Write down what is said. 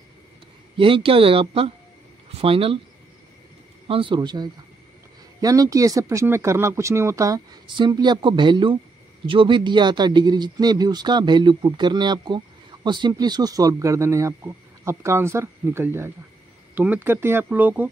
यही क्या हो जाएगा आपका फाइनल आंसर हो जाएगा। यानी कि ऐसे प्रश्न में करना कुछ नहीं होता है, सिंपली आपको वैल्यू जो भी दिया जाता है डिग्री जितने भी उसका वैल्यू पुट करने हैं आपको और सिंपली इसको सॉल्व कर देना है आपको, आपका आंसर निकल जाएगा। तो उम्मीद करते हैं आप लोगों को।